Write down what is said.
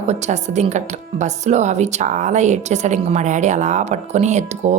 వచ్చేస్తుంది. ఇంకా బస్సులో అవి చాలా ఏడ్చేసాడు. ఇంకా మా డాడీ అలా పట్టుకొని ఎత్తుకో.